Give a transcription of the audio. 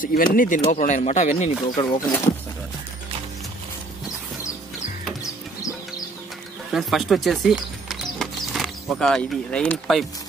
ఇవన్నీ దీని లోపల ఉన్నాయన్నమాట. అవన్నీ నేను ఇప్పుడు ఒకటి ఓపెన్ చేసి చూపిస్తాను చూడండి. ఫ్రెండ్స్, ఫస్ట్ వచ్చేసి ఒక ఇది రెయిన్ పైప్.